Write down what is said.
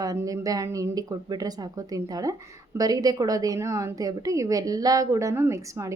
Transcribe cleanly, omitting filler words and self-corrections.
ನಿಂಬೆಹಣ್ಣು ಹಿಂಡಿ ಕೊಟ್ಬಿಟ್ರೆ ಸಾಕು, ತಿಂತಾಳೆ. ಬರೀದೇ ಕೊಡೋದೇನು ಅಂತ ಹೇಳ್ಬಿಟ್ಟು ಇವೆಲ್ಲ ಕೂಡ ಮಿಕ್ಸ್ ಮಾಡಿ.